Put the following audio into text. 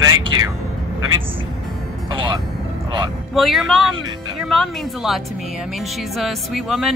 Thank you. That means a lot. A lot. Well, your mom means a lot to me. I mean, she's a sweet woman.